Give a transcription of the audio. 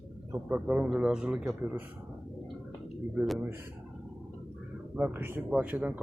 Topraklarımızla hazırlık yapıyoruz. Gübrelerimiz. Bunlar kışlık bahçeden.